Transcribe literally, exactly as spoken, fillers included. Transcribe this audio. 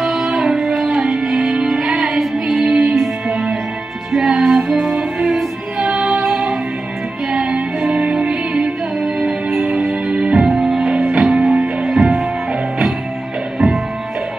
Running as we start to travel through snow. Together we go.